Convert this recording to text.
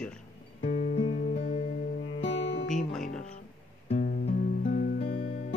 B minor.